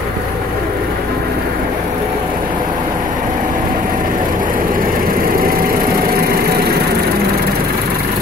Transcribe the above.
(no speech)